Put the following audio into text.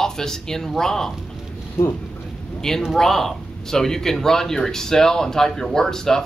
Office in ROM. In ROM. So you can run your Excel and type your Word stuff.